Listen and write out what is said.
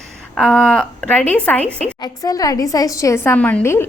Ready size XL ready size చేసామండి.